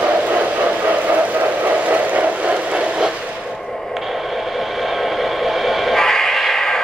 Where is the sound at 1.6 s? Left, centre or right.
Right.